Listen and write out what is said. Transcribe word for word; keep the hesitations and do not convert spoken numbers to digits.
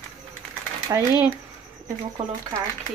Aí, eu vou colocar aqui.